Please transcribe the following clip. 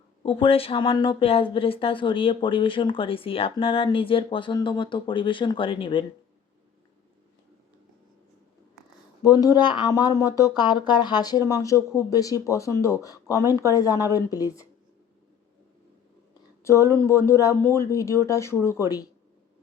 উপরে সামান্য পেঁয়াজ বেরেস্তা ছড়িয়ে পরিবেশন করেছি। আপনারা নিজের পছন্দ মতো পরিবেশন করে নেবেন। বন্ধুরা, আমার মতো কার কার হাঁসের মাংস খুব বেশি পছন্দ কমেন্ট করে জানাবেন প্লিজ। চলুন বন্ধুরা, মূল ভিডিওটা শুরু করি।